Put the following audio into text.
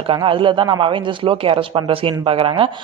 இருக்காங்க. அதில் தான் நம்ம Avengers Loki arrest பண்ணுற சீன் பார்க்குறாங்க.